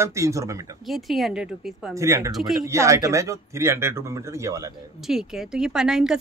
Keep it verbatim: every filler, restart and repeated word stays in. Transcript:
तीन सौ रुपये मीटर। ये three hundred rupees per three hundred metre ये आइटम है जो थ्री हंड्रेड रुपये मीटर ये वाला रहेगा। ठीक है, तो ये पना इनका।